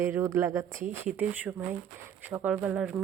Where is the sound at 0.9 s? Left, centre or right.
Right; by 3.0 s centre.